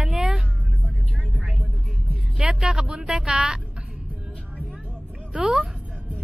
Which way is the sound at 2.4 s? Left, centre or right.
Centre.